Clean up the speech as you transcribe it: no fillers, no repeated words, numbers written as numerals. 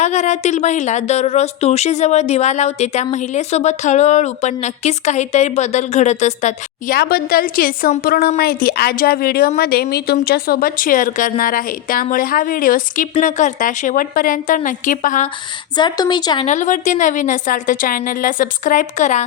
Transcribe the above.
घरातील महिला दररोज तुळशीजवळ दिवा लावते त्या महिलेसोबत हळूहळू पण नक्कीच काहीतरी बदल घडत असतात. याबद्दलची संपूर्ण माहिती आज या व्हिडिओमध्ये मी तुमच्यासोबत शेअर करणार आहे. त्यामुळे हा व्हिडिओ स्किप न करता शेवटपर्यंत नक्की पहा. जर तुम्ही चॅनलवरती नवीन असाल तर चॅनलला सबस्क्राईब करा.